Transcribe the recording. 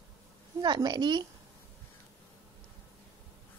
Gọi mẹ đi.